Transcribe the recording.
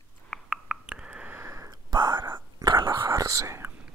Para relajarse.